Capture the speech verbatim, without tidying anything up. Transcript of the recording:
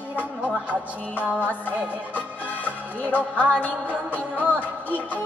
の鉢合わせ、いろはに組の息。